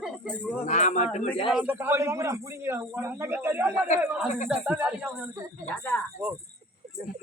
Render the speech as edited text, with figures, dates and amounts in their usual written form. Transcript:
நான் மட்டும் அந்த காலையில புடிங்க. எனக்கு தெரியாது. அது இருந்தா தான் வேலைக்கு ஆகும் எனக்கு. ஏண்டா?